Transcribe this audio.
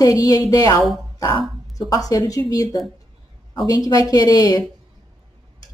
Ideal, tá? Seu parceiro de vida. Alguém que vai querer.